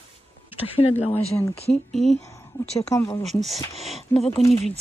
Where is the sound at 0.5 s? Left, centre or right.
Centre.